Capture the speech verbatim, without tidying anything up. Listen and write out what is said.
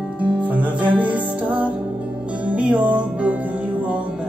From the very start, with me all broken, you all.